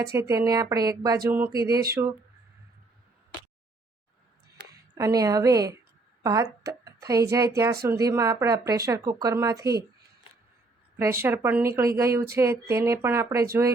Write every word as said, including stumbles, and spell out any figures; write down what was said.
છે, તેને આપણે એક બાજુ મૂકી દઈશું. અને હવે ભાત થઈ જાય ત્યાં સુધીમાં આપણા પ્રેશર કુકરમાંથી પ્રેશર પણ નીકળી ગયું છે, તેને પણ આપણે જોઈ.